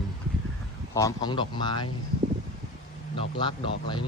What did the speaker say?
หอมของดอกไม้ ดอกรักดอกอะไร